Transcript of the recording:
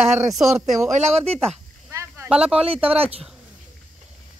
Resorte. Hoy la gordita. Va la Paulita, bracho.